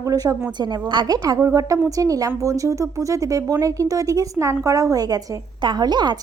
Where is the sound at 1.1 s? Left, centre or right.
Right.